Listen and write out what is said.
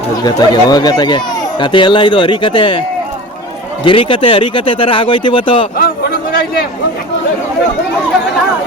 ಹೋಗತ್ತಾಗೆ ಹೋಗತ್ತಾಗೆ ಕತೆ ಎಲ್ಲ ಇದು ಹರಿಕತೆ, ಗಿರಿಕತೆ, ಹರಿಕತೆ ತರ ಆಗೋಯ್ತು ಇವತ್ತು.